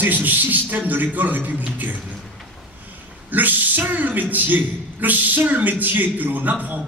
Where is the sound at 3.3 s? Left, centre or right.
Right.